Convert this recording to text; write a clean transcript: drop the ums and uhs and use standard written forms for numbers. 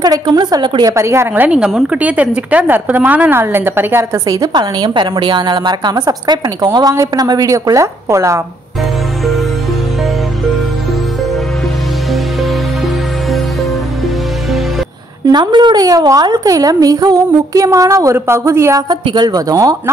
கிடைக்கும்னு சொல்லக்கூடிய பரிகாரங்களை நீங்க முன்கூட்டியே தெரிஞ்சுக்கிட்டு அந்த அற்புதமான நாள்ல இந்த பரிகாரத்தை செய்து பலனையும் பெற முடியும். அதனால மறக்காம சப்ஸ்கிரைப் பண்ணிக்கோங்க. வாங்க இப்ப நம்ம வீடியோக்குள்ள போலாம். நம்மளுடைய வாழ்க்கையில மிகவும் முக்கியமான ஒரு பகுதியாக திகழ்வதும்